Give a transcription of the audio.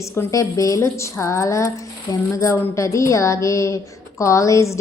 తీసుకుంటే బేలు చాలా ఎమ్గా ఉంటుంది. అలాగే కాలేజ్.